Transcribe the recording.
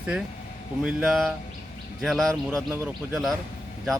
কুমিল্লা জেলার মুরাদনগর উপজেলার।